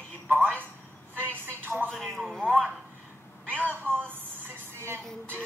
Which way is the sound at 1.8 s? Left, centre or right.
Centre.